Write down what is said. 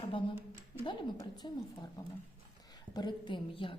Фарбами. Далі ми працюємо фарбами. Перед тим, як